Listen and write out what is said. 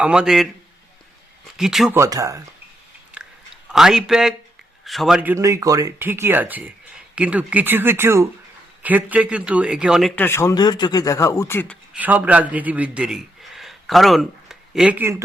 আমাদের কিছু কথা, আইপ্যাক সবার জন্যই করে, ঠিকই আছে, কিন্তু কিছু কিছু ক্ষেত্রে কিন্তু একে অনেকটা সন্দেহের চোখে দেখা উচিত সব রাজনীতিবিদদেরই। কারণ এ কিন্তু